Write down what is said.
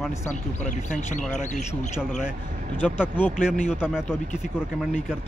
अफगानिस्तान के ऊपर अभी सैंक्शन वगैरह का इशू चल रहा है, तो जब तक वो क्लियर नहीं होता मैं तो अभी किसी को रिकमेंड नहीं करता।